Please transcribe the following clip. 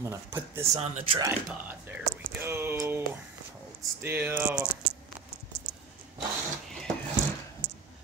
I'm gonna put this on the tripod. There we go. Hold still. Yeah.